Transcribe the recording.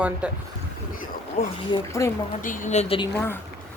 வந்துட்டேன். எப்படி மாட்டிக்கிட்டேன் தெரியுமா?